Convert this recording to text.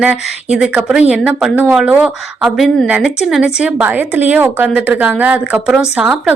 இதுக்கப்புறம் என்ன பண்ணுவாளோ அப்படின்னு நினைச்சு நினைச்சு பயத்திலேயே உட்காந்துட்டு இருக்காங்க. அதுக்கப்புறம் சாப்பிட.